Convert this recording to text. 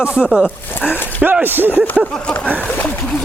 야, 씨.